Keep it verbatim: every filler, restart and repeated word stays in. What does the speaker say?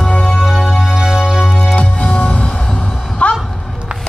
はっ。